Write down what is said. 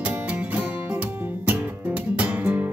(no speech)